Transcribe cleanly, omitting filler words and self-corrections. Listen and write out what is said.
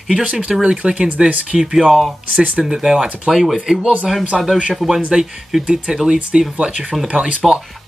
He just seems to really click into this QPR system that they like to play with. It was the home side though, Sheffield Wednesday, who did take the lead. Stephen Fletcher from the penalty spot.